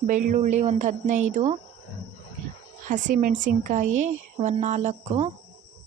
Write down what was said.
ಬೆಳ್ಳುಳ್ಳಿ ಒಂದು 15, ಹಸಿಮೆಣಸಿನ್ಕಾಯಿ ಒಂದು 4.